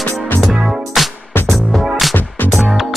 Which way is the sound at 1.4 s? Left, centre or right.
Centre.